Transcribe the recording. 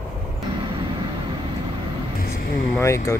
So we might go